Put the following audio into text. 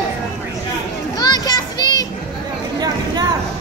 Come on, Cassidy! Get down, get down.